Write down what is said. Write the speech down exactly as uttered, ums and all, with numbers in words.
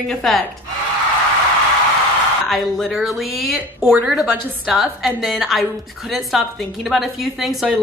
Effect. I literally ordered a bunch of stuff and then I couldn't stop thinking about a few things, so I